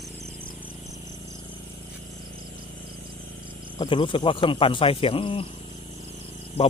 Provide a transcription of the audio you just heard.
ก็จะรู้สึกว่าเครื่องปั่นไฟเสียง เ